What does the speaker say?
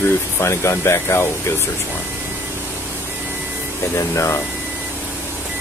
If you find a gun, back out, we'll get a search warrant. And then